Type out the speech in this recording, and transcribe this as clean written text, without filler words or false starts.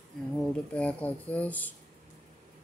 And hold it back like this.